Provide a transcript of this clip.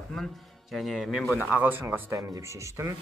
Және мен бұны ағылшынға ұстаймын деп шештім.